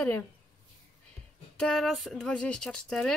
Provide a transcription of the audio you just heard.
Teraz 24.